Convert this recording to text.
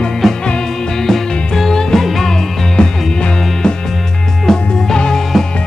What the hell will you do with your life? And then, what the hell?